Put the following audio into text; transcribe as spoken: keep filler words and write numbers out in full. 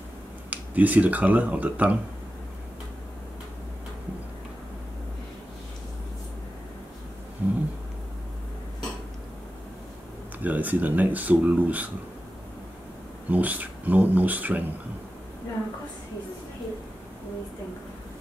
Do you see the color of the tongue? Hmm? Yeah, I see the neck is so loose. No, no, no strength. Yeah, cause his head always tangled.